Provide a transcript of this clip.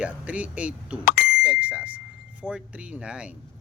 382, Texas 439.